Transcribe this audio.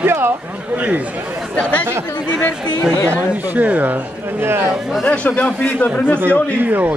Adesso ti divertire. Domani sera. Adesso abbiamo finito le premiazioni.